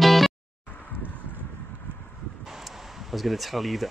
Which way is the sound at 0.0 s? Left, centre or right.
Centre.